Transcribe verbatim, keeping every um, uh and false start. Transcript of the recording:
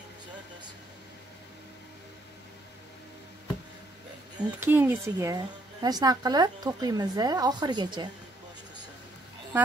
Endi keyingisiga mana shunaqa qilib to'qiymiz oxirigacha.